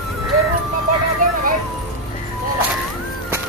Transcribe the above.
यो रुटमा पठाउँदैन भाइ।